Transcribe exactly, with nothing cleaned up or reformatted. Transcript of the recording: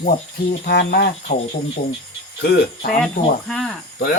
งวดที่ผ่านมาเข่าตรง คือ ๆสามตัว แปดหกห้า ตัว